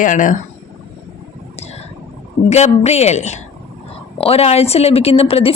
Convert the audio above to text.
ആണ്. ഗബ്രിയേൽ. ഒരാഴ്ച ലഭിക്കുന്ന.